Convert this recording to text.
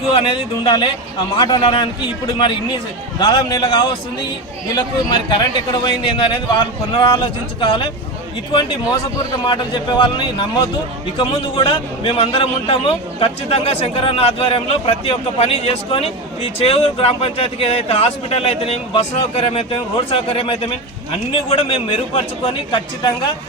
అనేది ఉండాలి ఆ మాట అనడానికి. ఇప్పుడు మరి ఇన్ని దాదాపు నెల కావస్తుంది, వీళ్ళకు మరి కరెంట్ ఎక్కడ పోయింది ఏందనేది వాళ్ళు పునరాలోచించుకోవాలి. ఇటువంటి మోసపూరిత మాటలు చెప్పే వాళ్ళని నమ్మొద్దు. ఇక ముందు కూడా మేము అందరం ఉంటాము. ఖచ్చితంగా శంకరన్న ఆధ్వర్యంలో ప్రతి ఒక్క పని చేసుకొని ఈ చేవూరు గ్రామ పంచాయతీకి ఏదైతే హాస్పిటల్ అయితేనేమి, బస్సు సౌకర్యం అయితే, రోడ్ సౌకర్యం అయితే అన్నీ కూడా మేము మెరుగుపరుచుకొని ఖచ్చితంగా.